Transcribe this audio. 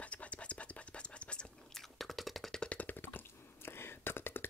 Buzz, buzz, buzz, buzz, buzz, buzz, buzz, buzz.